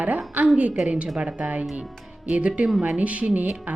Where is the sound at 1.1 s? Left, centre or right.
Right.